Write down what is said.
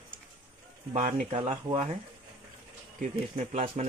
बाहर निकाला हुआ है क्योंकि इसमें प्लस माइनस।